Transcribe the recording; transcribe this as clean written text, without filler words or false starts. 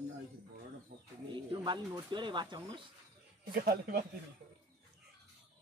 একটু বালি নড়তে পারে বাচ্চা মানুষ। গালে বাদি।